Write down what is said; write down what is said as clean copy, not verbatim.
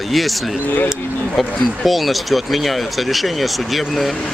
Если полностью отменяются решения судебные,